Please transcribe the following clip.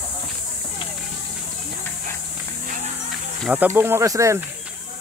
Natabong mo, Israel.